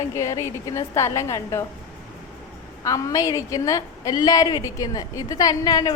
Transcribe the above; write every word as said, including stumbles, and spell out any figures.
കയറി ഇരിക്കുന്ന സ്ഥലം കണ്ടോ? അമ്മ ഇരിക്കുന്ന, എല്ലാവരും ഇരിക്കുന്നു. ഇത് തന്നെയാണ്.